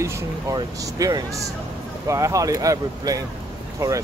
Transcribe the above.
Or experience, but I hardly ever blame tourists.